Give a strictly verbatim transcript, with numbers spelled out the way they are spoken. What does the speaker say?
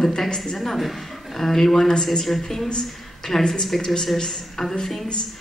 The text is another. Uh, Luana says her things, Clarice Lispector says other things.